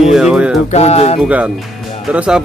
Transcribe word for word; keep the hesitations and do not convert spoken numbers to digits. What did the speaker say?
Ya, oh ya, bukan. Bunjing bukan. Ya. Terus apa?